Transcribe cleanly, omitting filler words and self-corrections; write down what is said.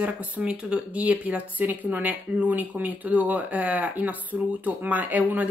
Questo metodo di epilazione, che non è l'unico metodo in assoluto, ma è uno